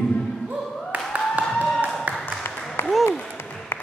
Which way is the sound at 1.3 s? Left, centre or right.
Right.